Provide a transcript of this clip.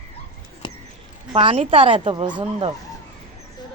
পানি তার এত পছন্দ।